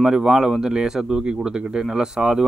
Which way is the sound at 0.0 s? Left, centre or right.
Centre.